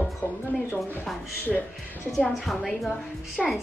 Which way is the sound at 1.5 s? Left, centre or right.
Centre.